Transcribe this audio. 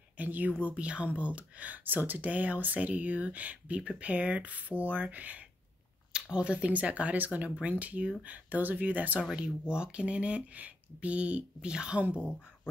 And you will be humbled. So today I will say to you, be prepared for all the things that God is going to bring to you. Those of you that's already walking in it, be humble.